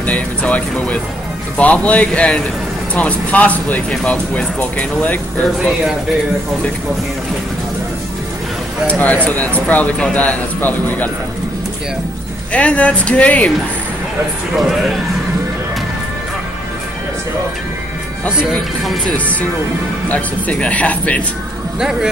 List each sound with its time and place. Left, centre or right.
0.0 s speech: left
5.4 s speech: centre
8.8 s speech: left
12.5 s speech: left
20.1 s speech: left